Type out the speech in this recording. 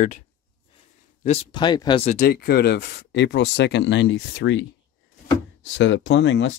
This pipe has a date code of April 2nd, 93. So the plumbing must